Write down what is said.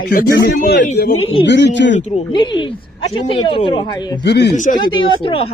Так не знімайте, я вам Уберите. Чому мене трогаєте? Не лізь. А чого ти Чому мене його трогаєте? Трогаєш? Убери. Чого ти його трогаєш?